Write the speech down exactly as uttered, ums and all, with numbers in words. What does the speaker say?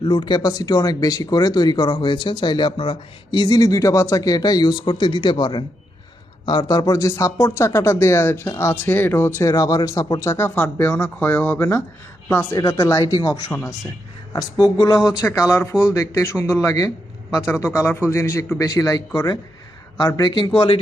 Load capacity অনেক বেশি করে তৈরি করা হয়েছে। চাইলে আপনারা ইজিলি দুইটা বাচ্চাকে এটা ইউজ করতে দিতে পারেন। আর তারপর যে সাপোর্ট চাকাটা দেয়া আছে, এটা হচ্ছে রাবারের সাপোর্ট চাকা, ফাটবেও না, ক্ষয়ও হবে না। প্লাস এটাতে লাইটিং অপশন আছে। আর স্পোকগুলো হচ্ছে কালারফুল, দেখতে সুন্দর লাগে। বাচ্চারা তো কালারফুল জিনিস একটু বেশি লাইক করে। আর ব্রেকিং কোয়ালিটি।